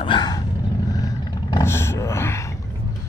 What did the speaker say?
So.